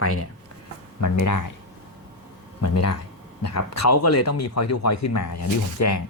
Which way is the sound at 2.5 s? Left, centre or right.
Left.